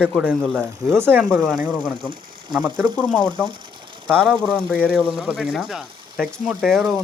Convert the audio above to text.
கூடியுள்ள விவசாய அன்பர்கள் அனைவரும் வணக்கம். நம்ம திருப்பூர் மாவட்டம் தாராபுரம் என்ற ஏரியாவில் வந்து பார்த்திங்கன்னா டெக்ஸ்மோ டேரோ.